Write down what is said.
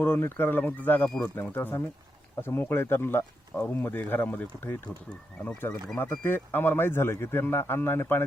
नीट करायला मग ते जागा पुरत नाही. मग त्यावेळेस आम्ही असं मोकळे त्यांना रूममध्ये, घरामध्ये कुठेही ठेवतो आणि उपचार करतो. पण आता ते आम्हाला माहीत झालं की त्यांना अन्न आणि पाण्याची.